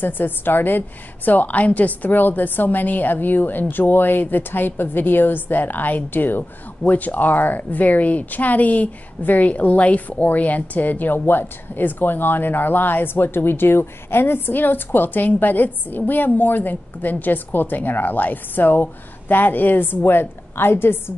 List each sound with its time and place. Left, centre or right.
0.0 s a woman's voice: left